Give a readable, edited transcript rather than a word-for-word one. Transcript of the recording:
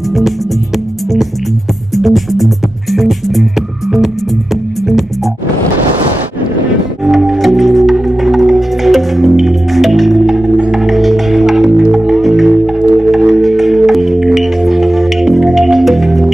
(no speech)